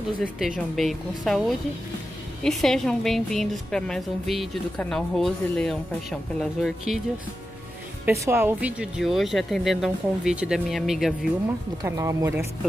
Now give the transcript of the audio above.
Todos estejam bem com saúde e sejam bem-vindos para mais um vídeo do canal Rose Leão Paixão pelas Orquídeas. Pessoal, o vídeo de hoje é atendendo a um convite da minha amiga Vilma, do canal Amor às